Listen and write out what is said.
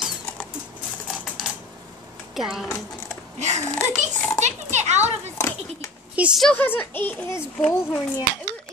God. He's sticking it out of his face. He still hasn't ate his bullhorn yet.